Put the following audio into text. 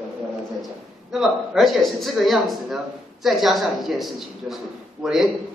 要再讲。那么而且是这个样子呢，再加上一件事情，就是我连。